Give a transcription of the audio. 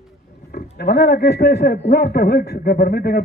De manera que este es el cuarto hit que permiten el